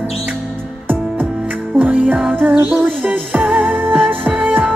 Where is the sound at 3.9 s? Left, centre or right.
Right.